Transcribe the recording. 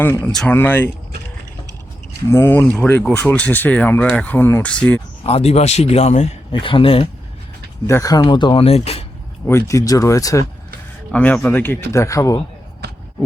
ঝর্ণায় মন ভরে গোসল শেষে আমরা এখন উঠছি আদিবাসী গ্রামে। এখানে দেখার মতো অনেক ঐতিহ্য রয়েছে, আমি আপনাদেরকে একটু দেখাবো।